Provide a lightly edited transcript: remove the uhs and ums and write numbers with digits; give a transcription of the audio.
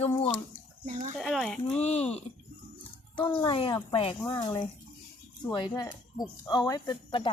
ก็ม่วง ไหนวะ อร่อยอ่ะ นี่ ต้นอะไรอ่ะ แปลกมากเลย สวยด้วยปลูกเอาไว้เป็นประดับ